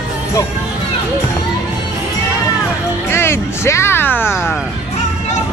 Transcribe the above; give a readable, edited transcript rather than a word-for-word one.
Go. Good job.